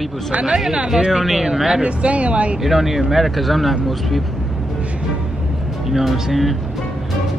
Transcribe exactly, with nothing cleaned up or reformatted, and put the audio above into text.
People, so like, I know you're not most people. it, it don't even matter. I'm just saying, like, It don't even matter because I'm not most people. You know what I'm saying?